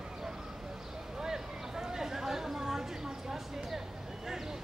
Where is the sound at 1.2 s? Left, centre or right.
Centre.